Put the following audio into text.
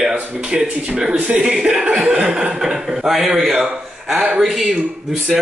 We can't teach him everything. All right, here we go. At Ricky Lucero.